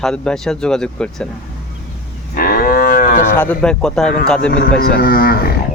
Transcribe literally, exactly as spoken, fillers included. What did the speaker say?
সাদত ভাইয়ের সাথে যোগাযোগ করছেন। আচ্ছা, সাদত ভাই কথা এবং কাজে মিল পাইছেন?